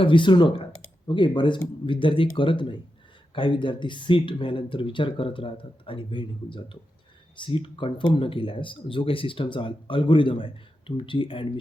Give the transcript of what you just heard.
विसरू नका. ओके, बरेच विद्यार्थी करत नाही. काही विद्यार्थी सीट मिळाल्यानंतर विचार करत राहतात आणि वेळ निघून जातो. सीट कन्फर्म न केल्यास जो काही सिस्टमचा अल्गोरिदम आहे, तुमची ॲडमिशन.